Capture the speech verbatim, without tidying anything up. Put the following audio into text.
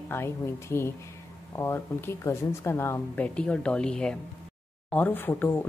आई हुई थी और उनकी कज़न्स का नाम बेटी और डॉली है। और वो फ़ोटो।